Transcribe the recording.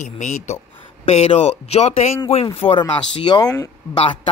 Mismito. Pero yo tengo información bastante.